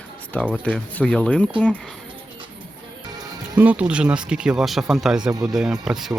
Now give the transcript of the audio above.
Ставити цю ялинку. Ну, тут же наскільки ваша фантазія буде працювати.